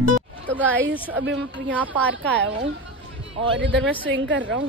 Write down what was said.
तो गाइस अभी मैं यहाँ पार्क आया हूँ और इधर मैं स्विंग कर रहा हूँ।